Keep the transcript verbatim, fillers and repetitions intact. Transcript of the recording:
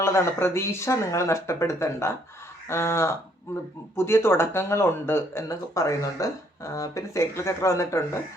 ഉള്ളതാണ്. പ്രതീക്ഷ നിങ്ങൾ നഷ്ടപ്പെടുത്തണ്ട. പുതിയ തുടക്കങ്ങളുണ്ട് എന്ന് പറയുന്നുണ്ട്. പിന്നെ സേക്രൽ ചക്ര വന്നിട്ടുണ്ട്.